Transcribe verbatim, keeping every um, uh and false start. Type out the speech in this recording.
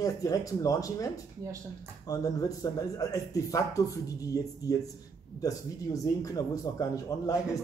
Jetzt direkt zum Launch-Event. Ja, stimmt. Und dann wird es dann, dann ist es de facto für die, die jetzt, die jetzt das Video sehen können, obwohl es noch gar nicht online ist.